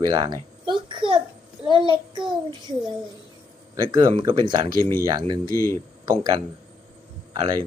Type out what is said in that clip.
เวลาไง แล้วเคลือบแล้วแลกเกอร์มันคืออะไร แลกเกอร์มันก็เป็นสารเคมีอย่างหนึ่งที่ป้องกันอะไร